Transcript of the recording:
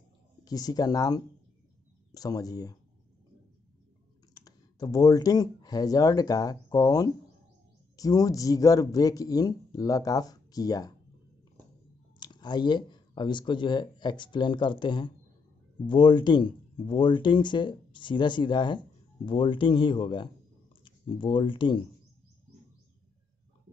किसी का नाम समझिए। तो बोल्टिंग हैजर्ड का कौन क्यों जिगर break in lock of किया? आइए अब इसको जो है एक्सप्लेन करते हैं। बोल्टिंग, बोल्टिंग से सीधा सीधा है, बोल्टिंग ही होगा, बोल्टिंग।